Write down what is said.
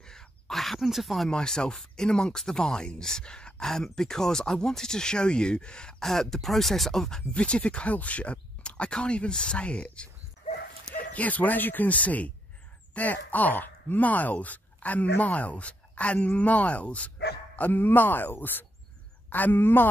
I happen to find myself in amongst the vines because I wanted to show you the process of viticulture. I can't even say it. Yes, well, as you can see, there are miles and miles and miles and miles and miles.